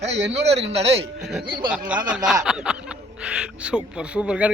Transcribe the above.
என்னோட இருக்குண்டா டேய், மீன் பார்க்கலாம். Super super.